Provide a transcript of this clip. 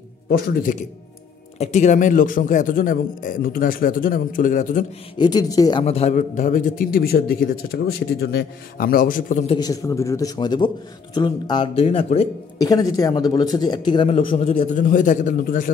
প্রশ্নটি থেকে। একটি গ্রামের লোক সংখ্যা এতজন এবং নতুন আসলো এতজন এবং চলে গেল এতজন, এটির যে আমরা ধারাবাহিক যে তিনটি বিষয় দেখিয়ে দেওয়ার চেষ্টা করবো সেটির জন্য আমরা অবশ্যই প্রথম থেকে শেষ পর্যন্ত ভিডিওতে সময় দেবো। তো চলুন আর দেরি না করে এখানে যেটি আমাদের বলেছে যে একটি গ্রামের লোক সংখ্যা যদি এতজন হয়ে থাকে তাহলে নতুন আসলে।